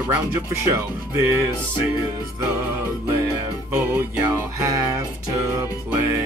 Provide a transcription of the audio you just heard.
Around you for show. This is the level y'all have to play.